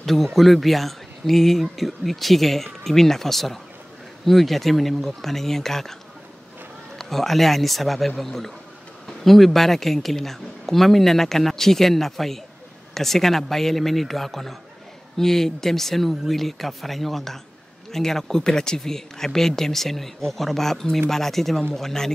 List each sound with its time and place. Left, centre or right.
0.0 s speech: centre
7.0 s speech: centre